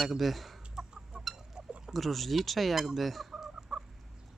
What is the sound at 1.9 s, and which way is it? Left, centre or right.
Speech, centre.